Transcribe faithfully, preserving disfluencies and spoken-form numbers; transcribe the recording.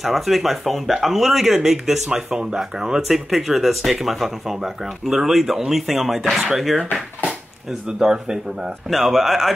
I have to make my phone back. I'm literally gonna make this my phone background. I'm gonna take a picture of this, making my fucking phone background. Literally, the only thing on my desk right here is the Darth Vapor mask. No, but I, I